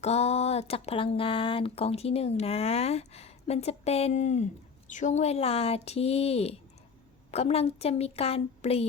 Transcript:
ก็จากพลังงานกองที่หนึ่งนะ มันจะเป็นช่วงเวลาที่ กำลังจะมีการเปลี่